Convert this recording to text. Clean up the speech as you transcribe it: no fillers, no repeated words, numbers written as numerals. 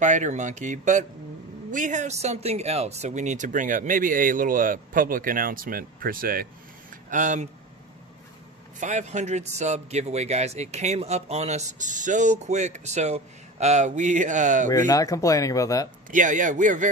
SpiderMonkey, but we have something else that we need to bring up. Maybe a little public announcement, per se. 500 sub giveaway, guys. It came up on us so quick, so we are not complaining about that. Yeah, we are